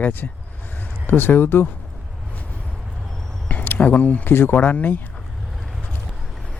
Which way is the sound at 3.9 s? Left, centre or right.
Left.